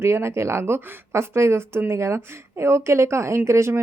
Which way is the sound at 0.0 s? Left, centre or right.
Right.